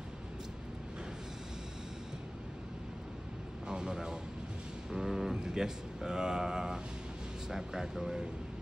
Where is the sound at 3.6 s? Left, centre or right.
Right.